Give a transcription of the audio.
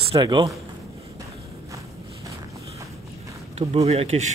Tu były jakieś